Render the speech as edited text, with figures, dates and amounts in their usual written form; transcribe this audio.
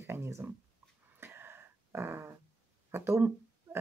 Механизм. Потом.